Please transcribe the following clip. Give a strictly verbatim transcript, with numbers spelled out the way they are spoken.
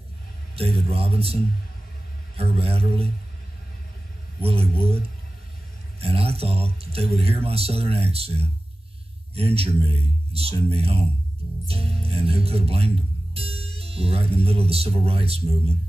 David Robinson, Herb Adderley, Willie Wood, and I thought that they would hear my Southern accent, injure me, and send me home. And who could have blamed them? We were right in the middle of the civil rights movement.